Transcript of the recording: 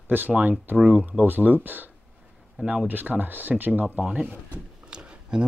this line through those loops. And now we're just kind of cinching up on it. And then